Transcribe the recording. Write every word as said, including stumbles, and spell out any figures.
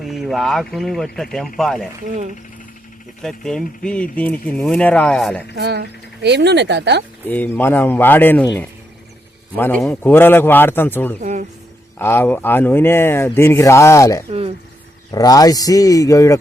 ఈ ఆకును ఇట్లా తెంపాలి. ఉమ్. ఇట్లా తెంపి దీనికి నూనె రాయాలి. ఆ. ఏం నూనె తాత? ఈ మనం వాడే నూనె, మనం కూరలకు వాడతాం చూడు, ఉమ్. ఆ ఆ నూనె దీనికి రాయాలి. ఉమ్. రాసి ఇగో ఈడ.